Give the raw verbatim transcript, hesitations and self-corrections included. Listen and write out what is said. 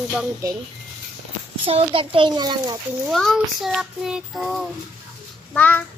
Bang din. So, gantuin na lang natin. Wow, sarap na ito. Ma.